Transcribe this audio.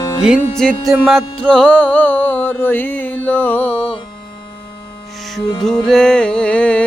কিঞ্চিত মাত্র রহিল শুধুরে।